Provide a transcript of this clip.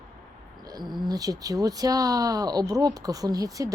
Значить, оця обробка фунгіцидом.